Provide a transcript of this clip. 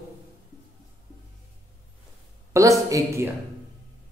Plus 1 किया।